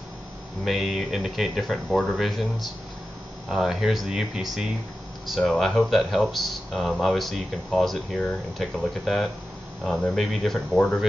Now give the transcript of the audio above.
May indicate different board revisions. Here's the UPC. So I hope that helps. Obviously you can pause it here and take a look at that. There may be different board revisions.